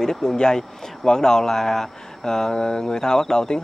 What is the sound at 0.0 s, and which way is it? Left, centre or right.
Speech, centre.